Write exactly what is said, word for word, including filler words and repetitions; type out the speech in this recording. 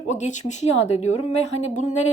O geçmişi yad ediyorum ve hani bunu nereye